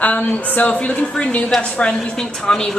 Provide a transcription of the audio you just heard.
So if you're looking for a new best friend, we think Tommy